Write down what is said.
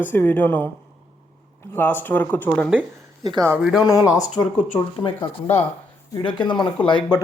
వీడియోను లాస్ట్ వరకు చూడండి. ఇక వీడియోను లాస్ట్ వరకు చూడటమే కాకుండా వీడియో కింద మనకు లైక్ బటన్.